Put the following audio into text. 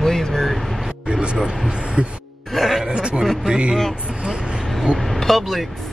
Williamsburg. Yeah, let's go. Yeah, that's 20 beans. Publix.